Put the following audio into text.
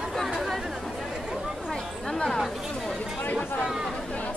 はい、なんならいつも酔っ払いながら働いています。